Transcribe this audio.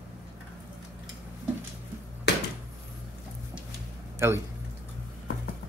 Ellie.